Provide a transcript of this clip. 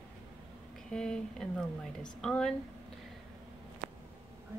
Okay, and the light is on.